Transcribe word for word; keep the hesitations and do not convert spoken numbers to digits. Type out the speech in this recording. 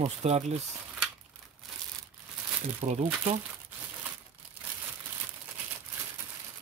Mostrarles el producto.